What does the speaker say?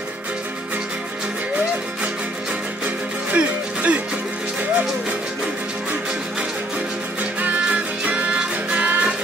(no speech)